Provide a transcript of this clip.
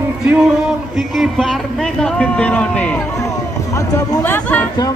Siji urung dikibarne kok genderane. Aja mulai. Aja.